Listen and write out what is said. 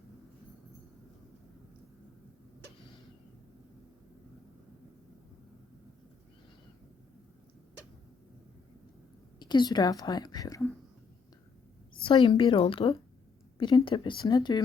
İki zürafa yapıyorum. Sayım 1 oldu. Birin tepesine düğüm.